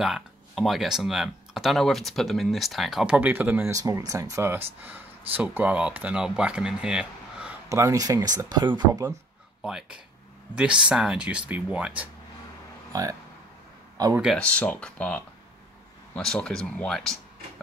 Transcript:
That. I might get some of them. I don't know whether to put them in this tank. I'll probably put them in a smaller tank first, sort of grow up, then I'll whack them in here. But the only thing is the poo problem. Like, this sand used to be white. Like, I would get a sock, but my sock isn't white.